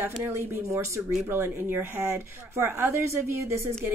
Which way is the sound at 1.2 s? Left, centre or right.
Right.